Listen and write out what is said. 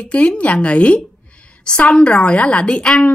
Kiếm nhà nghỉ, xong rồi á là đi ăn.